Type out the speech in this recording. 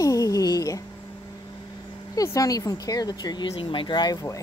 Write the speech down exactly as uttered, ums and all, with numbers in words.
You just don't even care that you're using my driveway.